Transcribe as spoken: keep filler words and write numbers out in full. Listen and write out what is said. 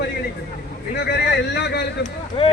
പരിഗണിക്കും. നിങ്ങൾക്കറിയാം, എല്ലാ കാലത്തും.